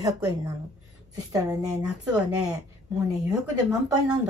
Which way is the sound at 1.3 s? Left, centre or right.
Centre.